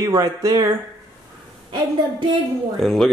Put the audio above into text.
Right there. And the big one. And look